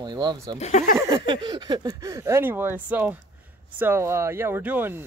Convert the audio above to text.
Loves them. Anyway, so yeah, we're doing